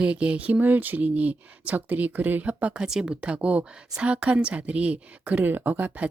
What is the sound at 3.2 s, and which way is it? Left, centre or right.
Speech, right.